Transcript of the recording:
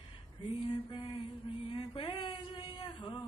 Re-embrace, re-embrace, re.